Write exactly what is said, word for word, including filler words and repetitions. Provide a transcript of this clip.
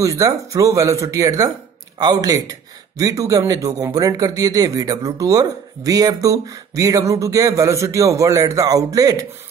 Is the flow velocity at the outlet. V two के हमने दो कंपोनेंट कर दिए थे, V W two और V F two. V W two क्या है? Velocity of whirl at the outlet.